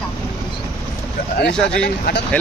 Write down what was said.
Manisha ji.